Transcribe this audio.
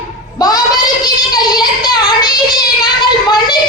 பாபருக்கு நீங்கள் இழைத்த அநீதியை நாங்கள் மன்னிக்க.